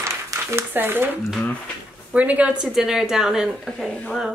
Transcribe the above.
You excited? Mm-hmm. We're gonna go to dinner down in, okay, hello.